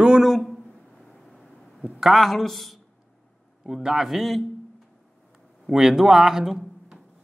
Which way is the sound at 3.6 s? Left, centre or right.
Centre.